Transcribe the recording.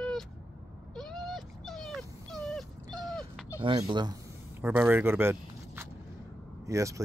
All right, Blue. We're about ready to go to bed. Yes, please.